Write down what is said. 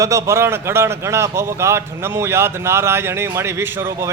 જગ ભરણ ઘડણ ઘણા ભવ ઘાટ, નમો યાદ નારાયણી મળી વિશ્વરૂપ.